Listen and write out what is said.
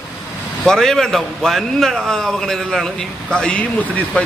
പറയേ വേണ്ട, വൻ അവഗണനയിലാണ് ഈ മുസിരിസ്.